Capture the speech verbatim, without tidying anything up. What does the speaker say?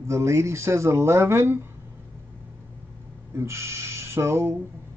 The lady says eleven, and so